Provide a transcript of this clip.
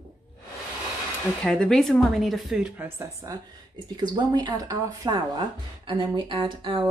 Okay, the reason why we need a food processor is because when we add our flour and then we add